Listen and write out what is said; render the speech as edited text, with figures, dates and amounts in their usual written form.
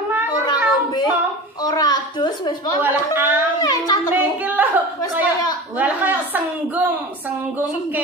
Ora ngombe, ora adus, wis pokoke. Walah, cah telu. Iki lho. Wis kaya walah kaya senggung, senggung.